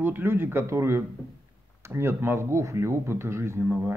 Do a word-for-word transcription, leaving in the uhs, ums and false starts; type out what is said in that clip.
Вот люди, которые нет мозгов или опыта жизненного,